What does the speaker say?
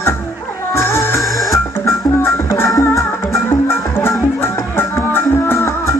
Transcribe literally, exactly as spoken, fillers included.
พลัง ช่วยมองน้อง